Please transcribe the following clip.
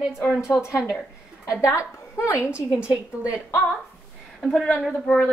Or until tender. At that point, you can take the lid off and put it under the broiler.